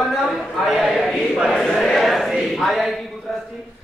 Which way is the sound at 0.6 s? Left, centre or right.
Centre.